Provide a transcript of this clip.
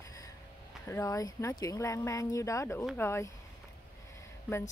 Rồi, nói chuyện lan man nhiêu đó đủ rồi. Mình.